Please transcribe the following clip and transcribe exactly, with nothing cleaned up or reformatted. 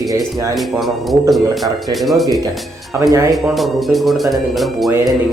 Guys, ഞാൻ ഈ പോണ റൂട്ട് നിങ്ങൾ കറക്റ്റായിട്ട് നോക്കി വയ്ക്കാം. അപ്പോൾ ഞാൻ ഈ പോണ റൂട്ടിൽ കൂടെ തന്നെ നിങ്ങളും പോയാലേ.